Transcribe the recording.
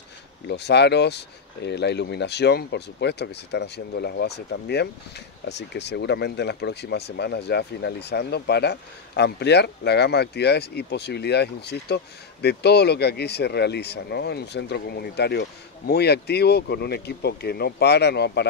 Los aros, la iluminación, por supuesto, que se están haciendo las bases también, así que seguramente en las próximas semanas ya finalizando para ampliar la gama de actividades y posibilidades, insisto, de todo lo que aquí se realiza, ¿no? En un centro comunitario muy activo, con un equipo que no para, no ha parado.